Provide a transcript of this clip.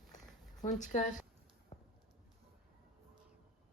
Kafanı çıkar.